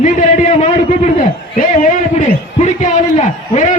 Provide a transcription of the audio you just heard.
நீங்க ரெடியா? மாடு கூப்பிடுது. ஏ, ஒரு ஆள் புடி, பிடிக்க ஆள் இல்ல. ஒரு ஆள்.